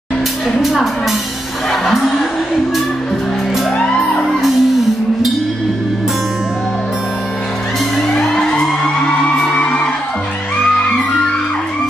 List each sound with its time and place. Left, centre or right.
4.3 s music: centre
8.1 s music: centre